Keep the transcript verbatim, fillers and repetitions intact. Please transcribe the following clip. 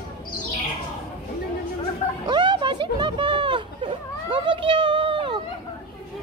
와, 맛있나봐. 너무 귀여워.